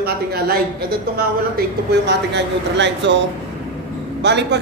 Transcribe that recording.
Ating line. And ito nga walang tape, ito po yung ating neutral line. So, bali pag